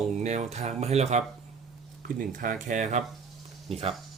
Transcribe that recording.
งแนวทางมาให้แล้วครับ พี่หนึ่งคาแคร์ครับ นี่ครับ